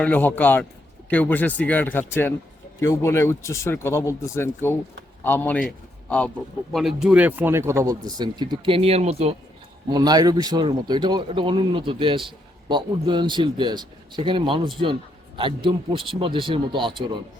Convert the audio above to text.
Hawker, কেউ বসে cigarette খাচ্ছেন, কেউ বলে উচ্চস্বরে কথা বলতেছেন, কেউ মানে মানে জোরে ফোনে কথা বলতেছেন। কিন্তু কেনিয়ার মতো, নাইরোবি শহরের মতো, এটা অনুন্নত দেশ বা উন্নয়নশীল দেশ, সেখানে মানুষজন একদম পশ্চিমা দেশের মতো আচরণ।